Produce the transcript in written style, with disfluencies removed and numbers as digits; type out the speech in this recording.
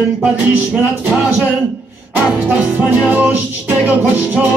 Padliśmy na twarze, ach ta wspaniałość tego kościoła.